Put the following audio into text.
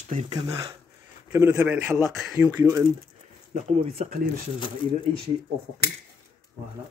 طيب، كما نتابع الحلاق يمكن أن نقوم بتقليم الشجرة إلى أي شيء أفقي. Voilà.